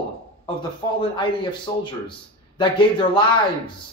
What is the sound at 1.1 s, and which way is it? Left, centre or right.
Speech, centre.